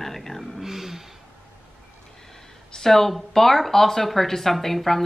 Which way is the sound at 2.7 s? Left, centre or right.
Centre.